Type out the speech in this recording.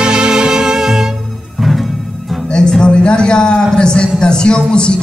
Extraordinaria presentación musical.